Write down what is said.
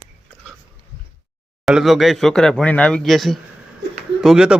હાલો તો ગઈ, છોકરા ભણીને આવી ગયા છે. તું ગયો તો?